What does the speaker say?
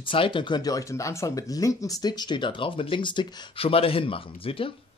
Zeit, dann könnt ihr euch den Anfang mit linken Stick, steht da drauf, mit linken Stick schon mal dahin machen. Seht ihr?